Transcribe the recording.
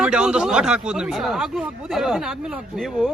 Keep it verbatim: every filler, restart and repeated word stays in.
Media on the spot ಹಾಕ್ಬೋದು ನಮಗೆ. ಆಗ್ಲೂ ಹಾಕ್ಬೋದು, ಎರಡು ದಿನ ಆದ್ಮೇಲೆ ಹಾಕ್ಬೋದು. ನೀವು.